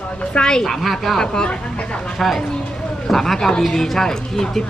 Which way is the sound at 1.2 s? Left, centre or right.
Centre.